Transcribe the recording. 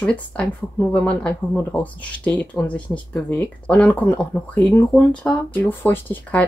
Schwitzt einfach nur, wenn man einfach nur draußen steht und sich nicht bewegt. Und dann kommt auch noch Regen runter. Die Luftfeuchtigkeit